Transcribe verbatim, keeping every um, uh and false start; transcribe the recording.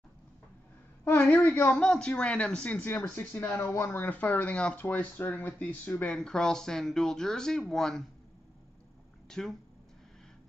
All right, here we go. Multi-random C N C number sixty-nine oh one. We're gonna fire everything off twice, starting with the Subban Karlsson dual jersey. One, two.